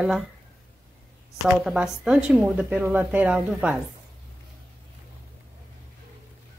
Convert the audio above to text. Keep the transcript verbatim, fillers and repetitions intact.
Ela solta bastante muda pelo lateral do vaso.